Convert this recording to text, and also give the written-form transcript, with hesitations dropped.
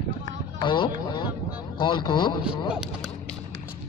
आयो बॉल को।